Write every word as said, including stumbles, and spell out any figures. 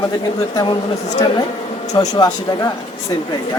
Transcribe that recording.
আমাদের কিন্তু তেমন কোনো সিস্টেম নাই, ছয়শো আশি টাকা সেম প্রাইস।